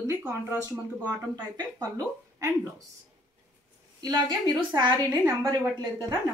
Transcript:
Contrast మనకి bottom టైపే, పళ్ళు అండ్ బ్లౌజ్. ఇలాగే మీరు శారీని నెంబర్ ఇవ్వట్లేదు కదా.